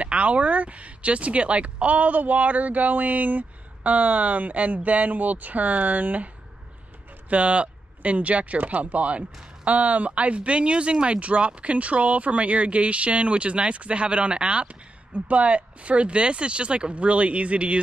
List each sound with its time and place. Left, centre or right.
0.0 s speech: right